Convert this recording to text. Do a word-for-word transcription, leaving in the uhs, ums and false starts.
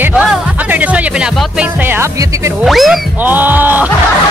Oh, after the show, you been about face saya, beauty queen. Oh. Oh.